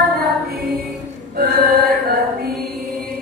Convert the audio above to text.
Mengabdi, berbakti.